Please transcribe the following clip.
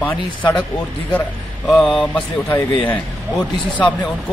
पानी, सड़क और दीगर मसले उठाए गए हैं और डीसी साहब ने उनको।